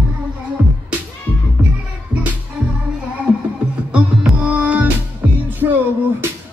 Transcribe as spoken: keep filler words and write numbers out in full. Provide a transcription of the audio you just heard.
I'm in trouble.